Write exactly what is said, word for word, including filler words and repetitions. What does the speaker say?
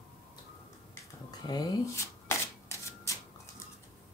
Okay.